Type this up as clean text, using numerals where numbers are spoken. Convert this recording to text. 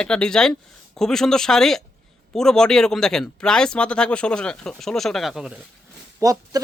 একটা ডিজাইন, খুবই সুন্দর শাড়ি, পুরো বডি এরকম দেখেন। প্রাইস মাত্র থাকবে 1600 টাকা, 1600 টাকা করে। প্রত্যেকটা।